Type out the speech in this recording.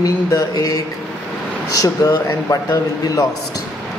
The egg, sugar and butter will be lost.